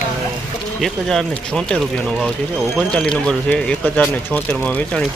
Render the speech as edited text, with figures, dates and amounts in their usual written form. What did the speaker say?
1076 રૂપિયાનો ભાવ છે. 39 નંબર છે, 1076માં વેચાણી.